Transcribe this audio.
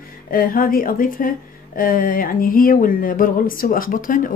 هذه اضيفها يعني هي والبرغل سوا اخبطهن.